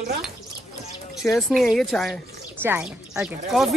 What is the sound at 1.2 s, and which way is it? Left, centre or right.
Speech, centre.